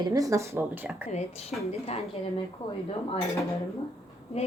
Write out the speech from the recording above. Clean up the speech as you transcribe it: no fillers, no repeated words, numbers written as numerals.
Nasıl olacak? Evet, şimdi tencereme koydum ayvalarımı ve